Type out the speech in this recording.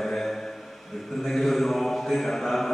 കിട്ടുന്നെങ്കിലും ഒരു നോക്ക് കണ്ടാൽ.